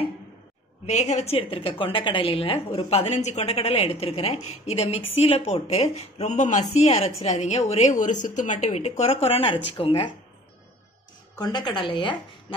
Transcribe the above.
வேக வச்சு எடுத்திருக்க கொண்டக்கடலையில் ஒரு 15 கொண்டக்கடலை எடுத்திருக்கிறேன். இதை மிக்சியில் போட்டு ரொம்ப மசிய அரைச்சிடாதீங்க. ஒரே ஒரு சுத்து மட்டும் விட்டு கொர கொரன்னு அரைச்சிக்கோங்க. கொண்டக்கடலையை.